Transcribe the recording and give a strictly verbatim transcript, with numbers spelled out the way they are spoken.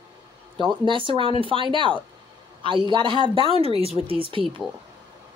Don't mess around and find out. Uh, you gotta have boundaries with these people.